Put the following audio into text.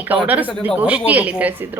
ಗೌಡರ್ ಸುದ್ದಿಗೋಷ್ಠಿಯಲ್ಲಿ ತಿಳಿಸಿದರು.